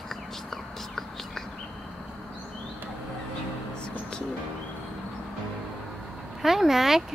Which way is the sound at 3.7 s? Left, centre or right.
Left.